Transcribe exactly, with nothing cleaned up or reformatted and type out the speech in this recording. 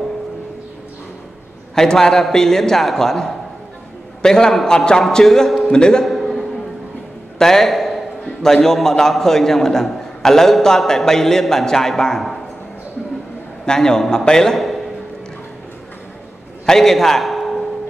ហើយថ្វាយថាពីរលានចាគ្រាន់ពេលខ្លះអត់ចង់ជឿមនុស្សតែដល់ញោមមកដល់ឃើញអញ្ចឹងមកដឹងឥឡូវតតែបីលានបានចាយបានណាញោមមកពេលហើយគេថា។